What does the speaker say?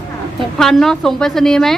6,000เนาะส่งไปรษณีย์ไหม